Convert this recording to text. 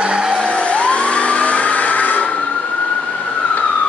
(no speech)